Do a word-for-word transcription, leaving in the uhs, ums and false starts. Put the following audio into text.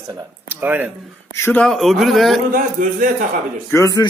Mesela. Aynen. Şu da öbürü de Ama bunu da gözlüğe takabilirsin. Gözlüğün.